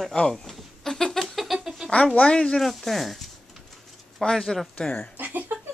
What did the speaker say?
Oh. Why is it up there? Why is it up there?